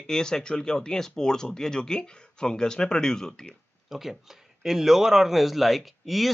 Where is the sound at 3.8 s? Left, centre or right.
Centre.